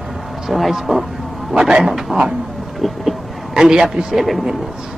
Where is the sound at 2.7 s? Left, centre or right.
Centre.